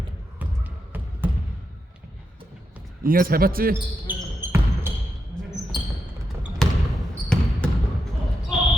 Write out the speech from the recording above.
인이야 잘 봤지?